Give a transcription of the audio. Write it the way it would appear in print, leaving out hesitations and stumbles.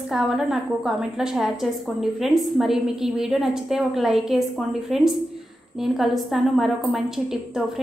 కావాలో నాకు కామెంట్లో షేర్ చేసుకోండి ఫ్రెండ్స్. మరియు మీకు ఈ వీడియో నచ్చితే ఒక లైక్ వేసుకోండి ఫ్రెండ్స్. నేను కలుస్తాను మరొక మంచి టిప్తో ఫ్రెండ్స్.